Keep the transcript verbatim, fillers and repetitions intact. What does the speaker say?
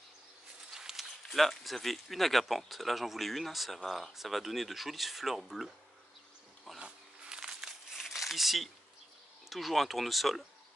Là, vous avez une agapanthe. Là, j'en voulais une, ça va, ça va donner de jolies fleurs bleues. Voilà. Ici, toujours un tournesol.